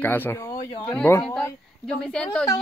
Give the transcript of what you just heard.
Caso. Yo me siento.